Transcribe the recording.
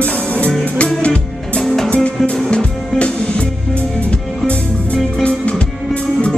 (no speech)